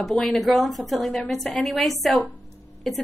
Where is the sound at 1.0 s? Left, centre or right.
Centre.